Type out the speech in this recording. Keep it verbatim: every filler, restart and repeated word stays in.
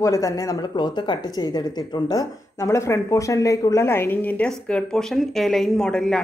അതുപോലെ തന്നെ നമ്മൾ ക്ലോത്ത് കട്ട് ചെയ്തെടുത്തിട്ടുണ്ട്. നമ്മൾ front പോർഷനിലേക്കുള്ള ലൈനിങ്ങിന്റെ skirt portion A line മോഡലിലാണ്.